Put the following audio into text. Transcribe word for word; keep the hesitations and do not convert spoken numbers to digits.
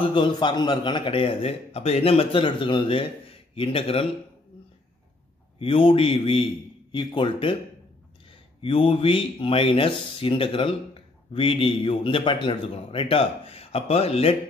வந்து ஃபார்முலா இருக்கானா கிடையாது. அப்போ என்ன மெத்தட் எடுத்துக்கணும்? இது integral U dV equal to U V minus integral V du, இந்த பேட்டர்ன் எடுத்துக்கணும், ரைட்டா? அப்போ லெட்.